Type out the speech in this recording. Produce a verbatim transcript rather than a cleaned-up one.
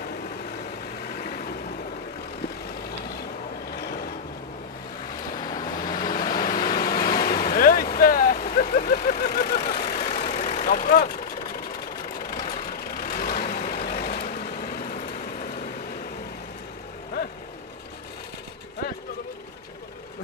Evet be! Yaprak!